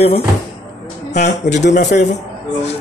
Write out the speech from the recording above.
Favor? Huh? Would you do me a favor?